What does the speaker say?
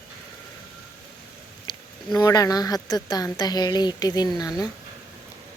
ನೋಡೋಣ ಹತ್ತುತ್ತಾ ಅಂತ ಹೇಳಿ ಇಟ್ಟಿದ್ದೀನಿ ನಾನು.